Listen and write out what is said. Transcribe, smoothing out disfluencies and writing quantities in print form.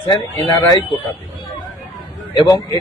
NRI কোটাতে এবং।